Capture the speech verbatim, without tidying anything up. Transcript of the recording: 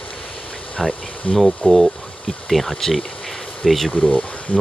はい、濃厚いってんはちベージュグロー。